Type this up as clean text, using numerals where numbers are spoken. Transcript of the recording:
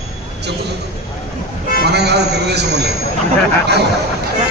చెప్పు, మనం కాదు, తెలుగుదేశం వాళ్ళే.